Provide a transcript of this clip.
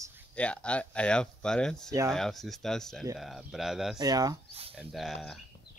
Yeah, I have parents. I have sisters and brothers. And.